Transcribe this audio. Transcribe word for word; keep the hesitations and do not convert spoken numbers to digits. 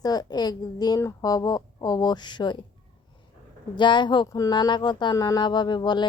একদিন হব অবশ্যই। যাই হোক, নানা কথা নানাভাবে বলে।